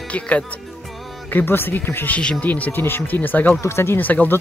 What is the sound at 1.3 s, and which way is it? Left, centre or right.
Speech, left.